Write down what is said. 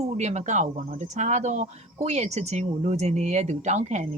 တင်မကဘူးပေါ့နော်တခြားသောကိုယ့်ရဲ့ချစ်ခြင်းကိုလိုချင်နေတဲ့သူတောင်းခံနေ။